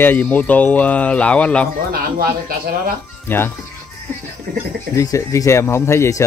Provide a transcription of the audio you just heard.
Gì mô tô lạ quá anh Long. Bữa nào anh qua tôi chạy xe đó đó. Dạ. Chiếc xe mà không thấy vậy.